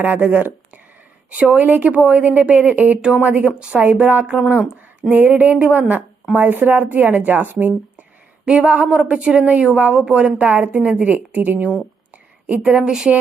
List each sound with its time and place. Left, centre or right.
0.0 s a woman's voice: right
3.5 s a woman's voice: centre
8.4 s a woman's voice: centre
12.6 s speech: centre